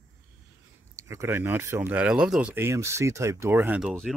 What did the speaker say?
How could I not film that? I love those AMC type door handles. You